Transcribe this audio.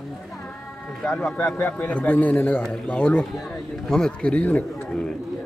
Guic nɛn nɛn ɣaar ba wä luäk. Mohamed kɛ di yuni.